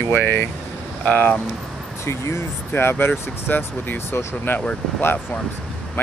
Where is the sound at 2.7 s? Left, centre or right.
Left.